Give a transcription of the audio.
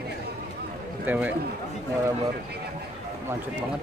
OTW Muara Baru. Macet banget.